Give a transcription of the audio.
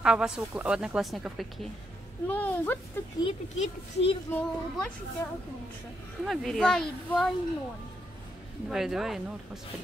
А у вас у одноклассников какие? Ну, вот такие, такие, такие, но больше делать лучше. Ну, бери. 2 и 2 и 0. 2 и 2 и 0, господи.